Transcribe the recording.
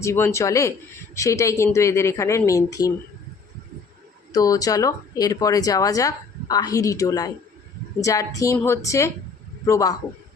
জীবন চলে, সেটাই কিন্তু এদের এখানের মেন থিম। তো চলো এরপরে যাওয়া যাক আহিরিটোলায়, যার থিম হচ্ছে প্রবাহ।